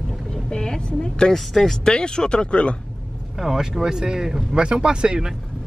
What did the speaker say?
GPS, né? Tem tenso ou tranquilo? Não, acho que vai ser um passeio, né?